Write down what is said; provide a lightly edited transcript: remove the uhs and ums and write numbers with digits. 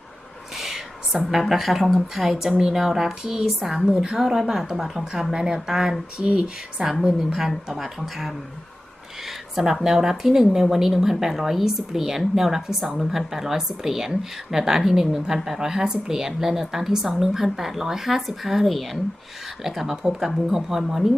สำหรับราคาทองคำไทยจะมีแนวรับที่ 30,500 บาทต่อบาททองคำและแนวต้านที่ 31,000 ต่อบาททองคำสำหรับแนวรับที่ 1 ในวันนี้ 1,820 เหรียญ แนวรับที่ 2 1,810 เหรียญ แนวต้านที่ 1 1,850 เหรียญ และแนวต้านที่ 2 1,855 เหรียญ และกลับมาพบกับบุญของพร Morning.